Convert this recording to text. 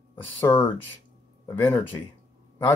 A surge of energy. Not